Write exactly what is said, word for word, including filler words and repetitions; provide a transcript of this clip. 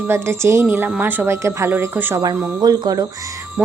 আশীর্বাদটা চেয়ে নিলাম, মা সবাইকে ভালো রেখো, সবার মঙ্গল করো।